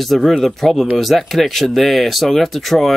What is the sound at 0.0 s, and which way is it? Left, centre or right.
Speech, centre.